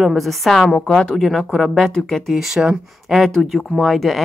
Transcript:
Különböző számokat, ugyanakkor a betűket is el tudjuk majd.